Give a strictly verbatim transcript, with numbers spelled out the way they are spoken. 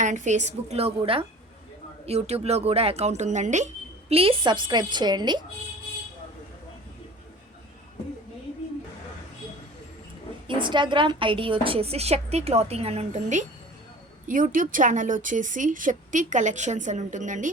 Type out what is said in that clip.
And ఫేస్బుక్లో కూడా, యూట్యూబ్లో కూడా అకౌంట్ ఉందండి. ప్లీజ్ సబ్స్క్రైబ్ చేయండి. ఇన్స్టాగ్రామ్ ఐడి వచ్చేసి శక్తి క్లాతింగ్ అని ఉంటుంది. యూట్యూబ్ ఛానల్ వచ్చేసి శక్తి కలెక్షన్స్ అని ఉంటుందండి.